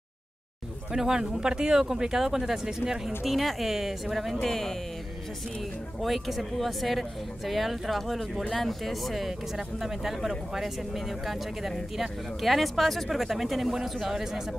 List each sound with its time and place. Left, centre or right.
0.9 s speech: centre
3.3 s speech: centre
4.4 s speech: centre
5.9 s speech: centre